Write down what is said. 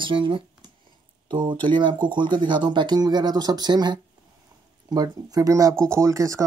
Range में। तो चलिए मैं आपको खोल कर दिखाता हूँ। पैकिंग वगैरह तो सब सेम है, बट फिर भी मैं आपको खोल के इसका।